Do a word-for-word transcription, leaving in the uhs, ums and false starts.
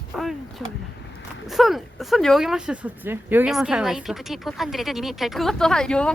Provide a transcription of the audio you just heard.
아이, 졸려. 손, 손 여기만 씻었지. 여기만 사용했어. 에스케이와이 피프티 포 헌드레드 님이 별풍 그것도 한 요만.